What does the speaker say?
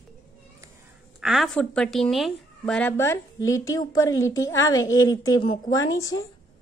આ ફૂટપટ્ટીને બરાબર લીટી ઉપર લીટી આવે એ રીતે મૂકવાની છે.